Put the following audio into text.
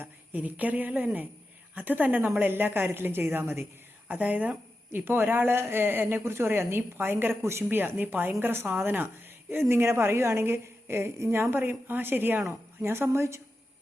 എനിക്കറിയാലോ എന്നെ. അത് തന്നെ നമ്മൾ എല്ലാ കാര്യത്തിലും ചെയ്താൽ മതി. അതായത് ഇപ്പോൾ ഒരാൾ എന്നെക്കുറിച്ച് പറയാം, നീ ഭയങ്കര കുശുമ്പിയാ, നീ ഭയങ്കര സാധന എന്നിങ്ങനെ പറയുകയാണെങ്കിൽ ഞാൻ പറയും, ആ ശരിയാണോ, ഞാൻ സമ്മതിച്ചു.